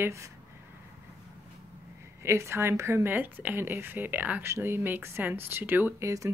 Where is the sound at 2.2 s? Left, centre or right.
Right.